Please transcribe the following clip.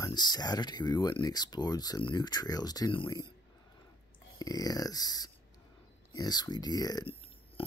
On Saturday, we went and explored some new trails, didn't we? Yes. Yes, we did.